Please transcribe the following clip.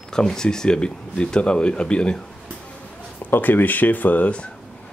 Come see a bit. They turn up a bit only. Okay, we shave first.